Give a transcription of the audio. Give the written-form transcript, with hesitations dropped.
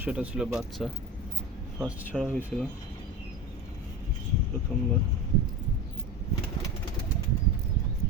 সেটা ছিল বাচ্চা, ফার্স্ট ছাড়া হয়েছিল প্রথমবার।